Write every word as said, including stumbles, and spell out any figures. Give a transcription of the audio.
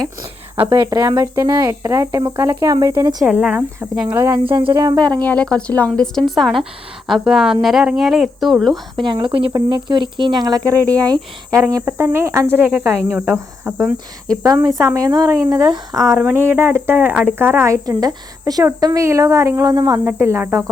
അപ്പോൾ എട്ടര ആകുമ്പോഴത്തേന്, എട്ടര എട്ടേ മുക്കാലൊക്കെ ആകുമ്പോഴത്തേന് ചെല്ലണം. അപ്പോൾ ഞങ്ങളൊരു അഞ്ചഞ്ചര ആകുമ്പോൾ ഇറങ്ങിയാലേ, കുറച്ച് ലോങ് ഡിസ്റ്റൻസ് ആണ്, അപ്പോൾ അന്നേരം ഇറങ്ങിയാലേ എത്തുള്ളൂ. അപ്പോൾ ഞങ്ങൾ കുഞ്ഞിപ്പെണ്ണിനെയൊക്കെ ഒരുക്കി ഞങ്ങളൊക്കെ റെഡിയായി ഇറങ്ങിയപ്പോൾ തന്നെ അഞ്ചരയൊക്കെ കഴിഞ്ഞു കേട്ടോ. അപ്പം ഇപ്പം ഈ സമയം എന്ന് പറയുന്നത് ആറ് മണിയുടെ അടുത്ത അടുക്കാറായിട്ടുണ്ട്. പക്ഷെ ഒട്ടും വെയിലോ കാര്യങ്ങളോ ഒന്നും വന്നിട്ടില്ല കേട്ടോ.